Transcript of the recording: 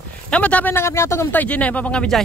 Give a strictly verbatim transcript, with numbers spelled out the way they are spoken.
Yang matabi nangat nga tong tayo dyan eh, papangabijay.